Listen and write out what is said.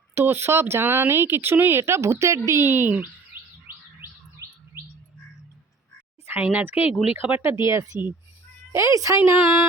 তো সব জানা নেই, কিছু নেই, এটা ভূতের ডিম। সাইনাজকে এই গুলি খাবারটা দিয়ে আসি। এই সাইনা।